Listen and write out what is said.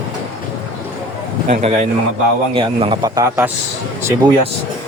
Yan, kagaya ng mga bawang yan, mga patatas, sibuyas.